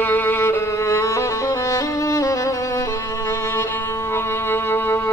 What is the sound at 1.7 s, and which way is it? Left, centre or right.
Music, left.